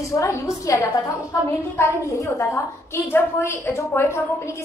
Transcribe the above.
थिसोरा use किया जाता था उसका मेनली कारण यही होता था कि जब कोई जो पोएट है वो अपनी